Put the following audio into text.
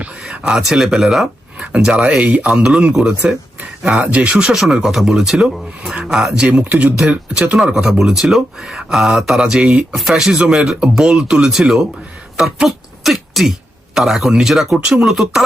ছেলেপেলেরা যারা এই আন্দোলন করেছে, যে সুশাসনের কথা বলেছিল, যে মুক্তিযুদ্ধের চেতনার কথা বলেছিল, তারা যেই ফ্যাসিজমের বল তুলেছিল, তার প্রত্যেকটি তারা এখন নিজেরা করছে। মূলত তারা।